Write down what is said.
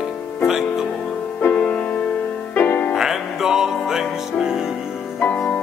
Thank the Lord. And all things new.